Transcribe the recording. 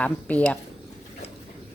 ามเปียก